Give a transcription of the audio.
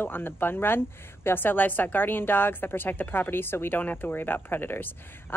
On the bun run. We also have livestock guardian dogs that protect the property so we don't have to worry about predators.